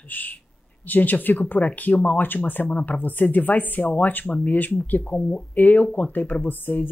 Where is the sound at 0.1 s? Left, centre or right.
Left.